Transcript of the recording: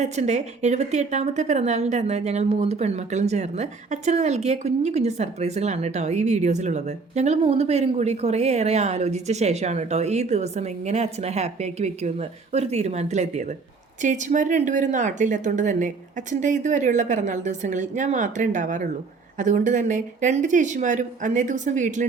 അച്ഛന്റെ 78-ാമത്തെ പിറന്നാളിന്റെ അന്ന് ഞങ്ങൾ മൂന്ന് പെൺമക്കളും ചേർന്ന് അച്ഛന് നൽകിയ കുഞ്ഞു കുഞ്ഞു സർപ്രൈസുകളാണ് കേട്ടോ ഈ വീഡിയോസിലുള്ളത്. ഞങ്ങൾ മൂന്ന് പേരും കൂടി കുറേയേറെ ആലോചിച്ച ശേഷമാണ് കേട്ടോ ഈ ദിവസം എങ്ങനെ അച്ഛനെ ഹാപ്പിയാക്കി വെക്കുമെന്ന് ഒരു തീരുമാനത്തിലെത്തിയത്. ചേച്ചിമാർ രണ്ടുപേരും നാട്ടിലില്ലാത്തതുകൊണ്ട് തന്നെ അച്ഛന്റെ ഇതുവരെയുള്ള പിറന്നാൾ ദിവസങ്ങളിൽ ഞാൻ മാത്രമേ ഉണ്ടാവാറുള്ളൂ. അതുകൊണ്ട് തന്നെ രണ്ട് ചേച്ചിമാരും അന്നേ ദിവസം വീട്ടിൽ.